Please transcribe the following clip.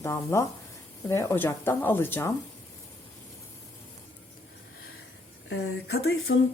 Damla ve ocaktan alacağım. Kadayıfın